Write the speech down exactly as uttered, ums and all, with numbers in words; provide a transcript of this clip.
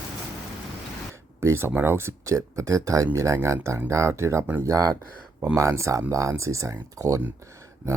ปี สองพันห้าร้อยหกสิบเจ็ด ประเทศไทยมีแรงงานต่างด้าวที่รับอนุญาตประมาณสามล้านสี่แสนคน นะ